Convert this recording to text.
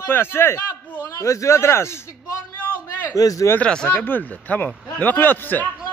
Qo'yasiz. O'zingizni o'ldirasiz. O'zingizni o'ldirasiz aka, bo'ldi. Tamom. Nima qilyapsiz?